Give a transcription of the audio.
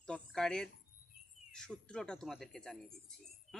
তৎকারের সূত্রটা তোমাদেরকে জানিয়ে দিচ্ছি।